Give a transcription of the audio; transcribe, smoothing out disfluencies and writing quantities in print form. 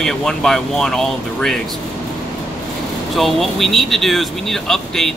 It one by one, all of the rigs. So what we need to do is we need to update